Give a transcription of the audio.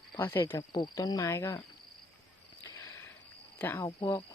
พอเสร็จจากปลูกต้นไม้ก็ จะเอาพวก